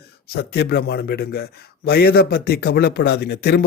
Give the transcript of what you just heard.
சத்தியப்பிரமாணம் எடுங்க. வயதை பற்றி கவலைப்படாதீங்க. திரும்ப.